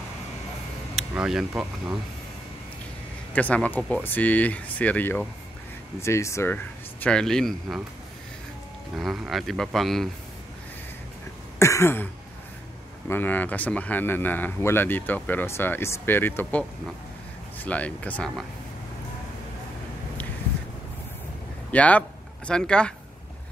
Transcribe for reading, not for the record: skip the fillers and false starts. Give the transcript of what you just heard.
Oh, yan po, no? Kasama ko po si Sirio, Jaser, Charlene, no? No? At iba pang mga kasamahan na wala dito pero sa espiritu po, no? Sila ay kasama. Yap, saan ka?